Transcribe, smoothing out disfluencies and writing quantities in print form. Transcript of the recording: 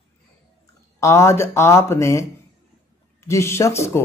आज आपने जिस शख्स को।